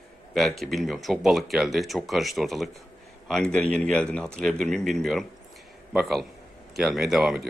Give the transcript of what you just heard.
Belki, bilmiyorum. Çok balık geldi. Çok karıştı ortalık. Hangilerinin yeni geldiğini hatırlayabilir miyim bilmiyorum. Bakalım. Gelmeye devam ediyor.